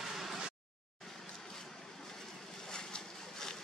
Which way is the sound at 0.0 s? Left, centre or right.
Centre.